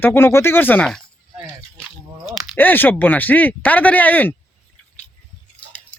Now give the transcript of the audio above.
তো কোনো ক্ষতি করছে না। এই সর্বনাশী, তাড়াতাড়ি আইন।